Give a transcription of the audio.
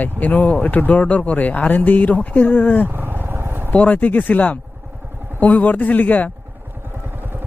এনো একটু ডর ডর করে। আর এন্দে এইরকম পড়াইতে গেছিলাম, অমি বর দিছিলি কে?